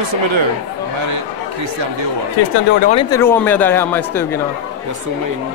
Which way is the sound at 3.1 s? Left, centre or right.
Centre.